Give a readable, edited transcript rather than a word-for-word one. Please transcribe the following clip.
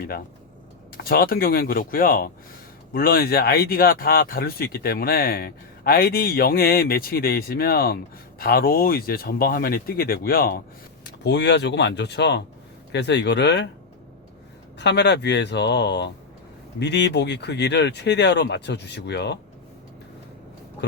저 같은 경우에는 그렇고요. 물론 이제 아이디가 다 다를 수 있기 때문에 아이디 0에 매칭이 되어 있으면 바로 이제 전방 화면이 뜨게 되고요. 보기가 조금 안 좋죠. 그래서 이거를 카메라 view에서 미리 보기 크기를 최대화로 맞춰 주시고요.